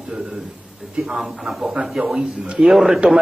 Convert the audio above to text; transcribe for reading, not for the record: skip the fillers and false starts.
Un important terrorisme. E eu retomei.